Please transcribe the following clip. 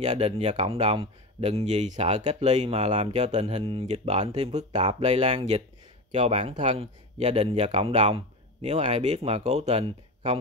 Gia đình và cộng đồng. Đừng vì sợ cách ly mà làm cho tình hình dịch bệnh thêm phức tạp, lây lan dịch cho bản thân, gia đình và cộng đồng. Nếu ai biết mà cố tình không.